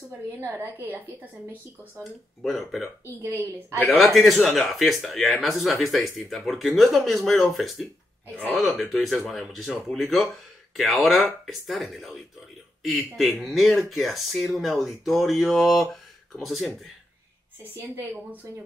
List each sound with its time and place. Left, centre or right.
0.4 s a woman's voice: right
2.4 s speech: centre
18.5 s speech: right